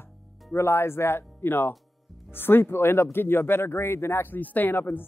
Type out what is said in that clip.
Realize that, you know, sleep will end up getting you a better grade than actually staying up and